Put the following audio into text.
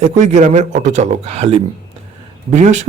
একই গ্রামের অটোচালক হালিম। বৃহস্পতিবার।